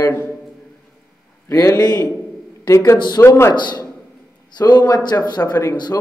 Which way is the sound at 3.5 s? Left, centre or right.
Left.